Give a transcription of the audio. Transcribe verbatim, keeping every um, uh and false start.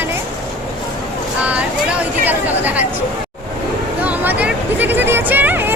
আর ওরা ওইদিকে আছে, চলো দেখাচ্ছি। তো আমাদের কিছু কিছু দিয়েছে।